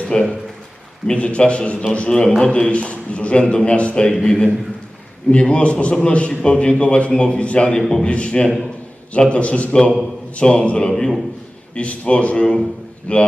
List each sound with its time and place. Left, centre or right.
0.1 s a man's voice: centre
7.8 s a man's voice: centre
8.0 s a man's voice: left